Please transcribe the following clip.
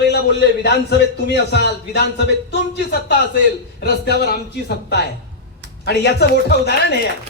बोलले, विधानसभेत तुम्ही असाल, विधानसभेत तुमची सत्ता असेल, रस्त्यावर आमची सत्ता आहे. आणि याचं मोठं उदाहरण हे आहे.